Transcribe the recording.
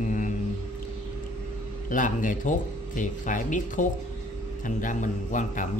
Làm nghề thuốc thì phải biết thuốc, thành ra mình quan trọng.